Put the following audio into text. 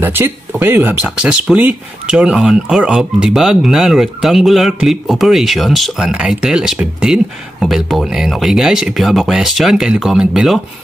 That's it. Okay, you have successfully turned on or off debug non-rectangular clip operations on Itel S15 mobile phone. And okay guys, if you have a question, kindly comment below.